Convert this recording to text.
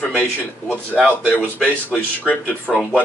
Information was out there was basically scripted from what